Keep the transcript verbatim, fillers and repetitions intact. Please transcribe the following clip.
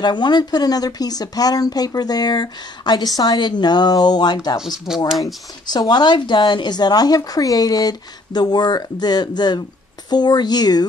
I wanted to put another piece of pattern paper there. I decided no, I, that was boring. So what I've done is that I have created the word the the for you.